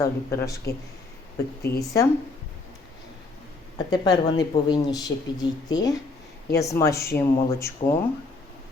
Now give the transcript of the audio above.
Ставлю пирожки пектися. А тепер вони повинні ще підійти. Я змащую молочком.